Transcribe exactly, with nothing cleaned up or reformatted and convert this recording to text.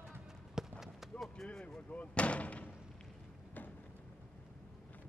Okay, well done.